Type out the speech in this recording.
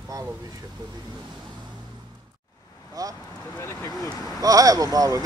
Malo više podignuti. A? Treba neke gužve. Pa evo malo.